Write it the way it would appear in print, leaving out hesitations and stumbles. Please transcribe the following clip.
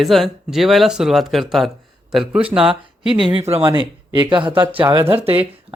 जण जेवायला सुरुवात करतात, तर कृष्णा ही नेहमीप्रमाणे एका हातात चाव्या धरते.